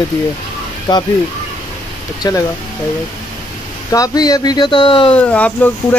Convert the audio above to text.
देती है। काफ़ी अच्छा लगा भाई, काफ़ी ये वीडियो तो आप लोग पूरा।